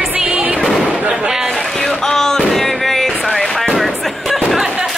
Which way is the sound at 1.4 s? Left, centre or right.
Centre.